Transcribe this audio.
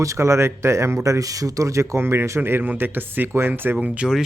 সবুজ কালারের একটা এমব্রয়ডারি সুতোর যে কম্বিনেশন, এর মধ্যে একটা সিকোয়েন্স এবং জরি।